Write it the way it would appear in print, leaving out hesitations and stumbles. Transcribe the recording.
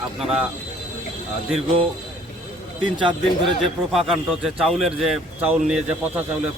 আপনারা দীর্ঘ 3-4 দিন ধরে যে প্রপাকাণ্ড, যে চাউল নিয়ে যে পচা চাউলের।